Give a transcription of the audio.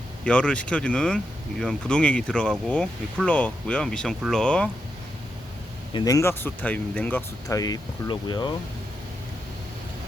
열을 식혀주는 이런 부동액이 들어가고 쿨러고요. 미션 쿨러, 냉각수 타입 쿨러고요.